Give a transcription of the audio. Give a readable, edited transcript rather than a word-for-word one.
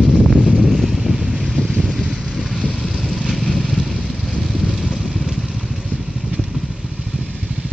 (no speech)